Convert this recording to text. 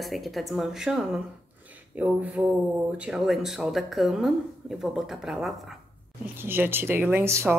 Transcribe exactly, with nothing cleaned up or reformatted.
Essa aqui tá desmanchando. Eu vou tirar o lençol da cama e vou botar pra lavar. Aqui já tirei o lençol.